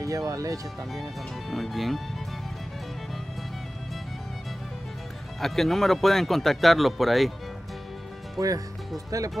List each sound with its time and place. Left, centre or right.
0.0 s speech: right
1.5 s speech: centre
5.4 s speech: centre
8.4 s speech: right